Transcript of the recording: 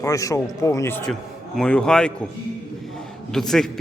Пройшов повністю мою гайку. До цих